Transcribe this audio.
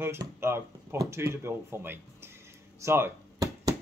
Pocket 2 to build for me. So,